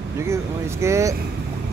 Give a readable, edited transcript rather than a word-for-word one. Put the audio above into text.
जो कि इसके।